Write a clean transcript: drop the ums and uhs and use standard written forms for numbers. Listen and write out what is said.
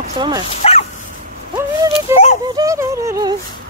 Ska vara med.